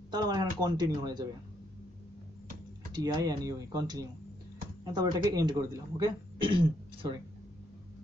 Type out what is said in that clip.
তাহলে আমার এখানে কন্টিনিউ হয়ে যাবে, TINUE continue. তারপর এটাকে এন্ড করে দিলাম। ওকে, সরি।